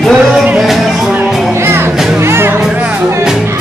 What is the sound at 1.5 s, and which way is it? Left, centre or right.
Music, right.